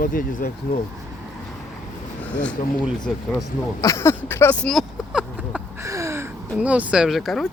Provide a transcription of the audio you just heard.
Смотрите за окном. Вон там улица Красно. Красно. Ну, все вже, коротше.